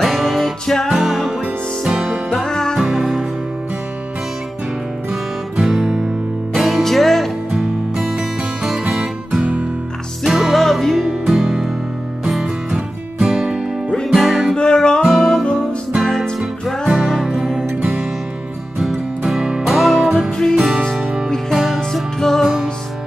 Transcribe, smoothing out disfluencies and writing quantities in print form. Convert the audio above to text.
Anytime we say goodbye, Angie, I still love you. Remember all those nights we cried, all the dreams we held so close.